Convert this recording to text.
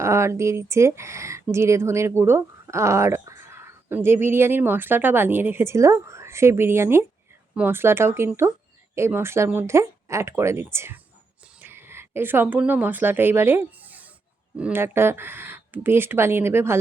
আর দিয়ে দিচ্ছে জিরে ধনের গুঁড়ো। আর যে বিরিয়ানির মশলাটা বানিয়ে রেখেছিল সেই বিরিয়ানির মশলাটাও কিন্তু এই মশলার মধ্যে অ্যাড করে দিচ্ছে। এই সম্পূর্ণ মশলাটা এবারে একটা পেস্ট বানিয়ে নেবে ভালো।